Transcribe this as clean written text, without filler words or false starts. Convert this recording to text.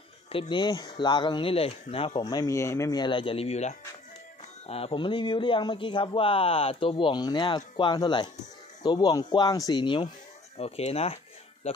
คลิปนี้ลากันตรงนี้เลยนะครับผมไม่มีอะไรจะรีวิวแล้ว ผมรีวิวหรือยังเมื่อกี้ครับว่าตัวบ่วงเนี้ยกว้างเท่าไหร่ ตัวบ่วงกว้าง 4 นิ้ว โอเคนะ แล้ว